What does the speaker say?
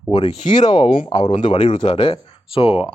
ஒரு ஹீரோவாகவும் அவர் வந்து வலியுறுத்தார். ஸோ.